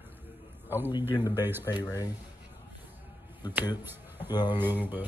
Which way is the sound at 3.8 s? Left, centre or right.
Centre.